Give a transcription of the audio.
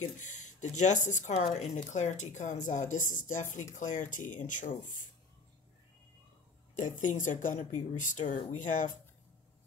The Justice card and the clarity comes out. This is definitely clarity and truth. That things are going to be restored. We have